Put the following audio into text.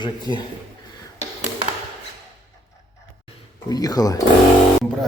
Житті. Поїхали.